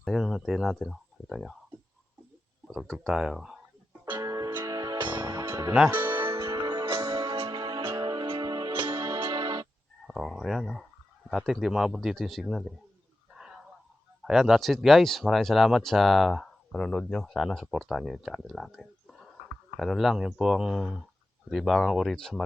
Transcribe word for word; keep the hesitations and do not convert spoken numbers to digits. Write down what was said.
Ayun, natin natin. Oh. Kita nyo. Patugtog tayo. Uh, pwede na. Oh, ayan oh. Dati hindi umabot dito yung signal eh. Ayan, that's it guys. Maraming salamat sa panonood nyo. Sana suportahan nyo yung channel natin. Ganun lang, yun po ang libangan ko rito sa